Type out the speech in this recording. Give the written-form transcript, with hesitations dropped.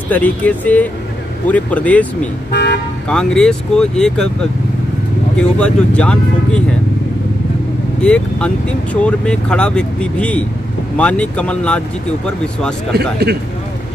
तरीके से पूरे प्रदेश में कांग्रेस को एक के ऊपर जो जान फूंकी है, एक अंतिम छोर में खड़ा व्यक्ति भी माननीय कमलनाथ जी के ऊपर विश्वास करता है।